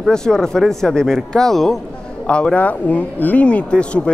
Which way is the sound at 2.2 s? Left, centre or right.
Centre.